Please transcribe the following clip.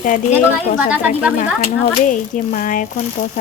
এটা দিয়ে প্রসাদটাকে মাখানো হবে। এই যে মা এখন প্রসাদ।